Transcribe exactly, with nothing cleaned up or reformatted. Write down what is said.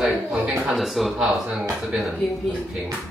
在旁边看的时候，它好像这边很平平。很平。